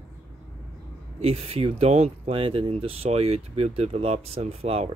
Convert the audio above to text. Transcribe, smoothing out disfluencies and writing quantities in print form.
If you don't plant it in the soil, it will develop some flowers.